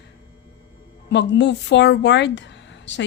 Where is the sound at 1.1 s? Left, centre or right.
Left.